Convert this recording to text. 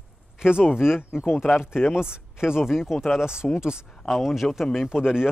Resolvi encontrar temas, resolvi encontrar assuntos aonde eu também poderia